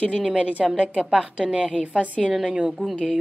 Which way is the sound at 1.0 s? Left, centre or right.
Centre.